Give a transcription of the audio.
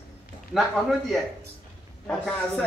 Na ɔno deɛ, ɔkaa sɛ.